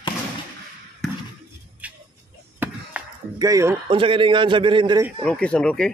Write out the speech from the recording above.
Gay, unsa kay ningan sa birhen dire? Roque, San Roque?